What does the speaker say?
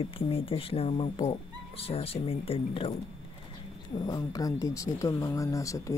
50 meters lamang po sa cemented road. So, ang frontage nito mga nasa